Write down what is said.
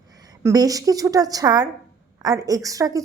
বেশ কিছুটা ছাড় আর এক্সট্রা কিছু।